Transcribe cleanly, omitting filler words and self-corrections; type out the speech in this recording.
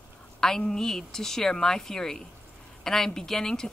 I need to share my fury, and I am beginning to